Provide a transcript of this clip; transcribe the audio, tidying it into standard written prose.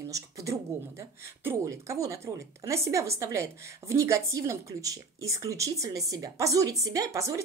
Немножко по-другому, да? Троллит. Кого она троллит? Она себя выставляет в негативном ключе, исключительно себя. Позорит себя и позорит.